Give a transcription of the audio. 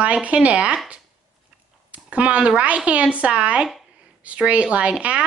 Line connect. Come on the right hand side, straight line out.